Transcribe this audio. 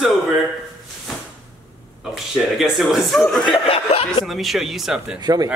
Over. Oh shit, I guess it was over. Jason, let me show you something. Show me. All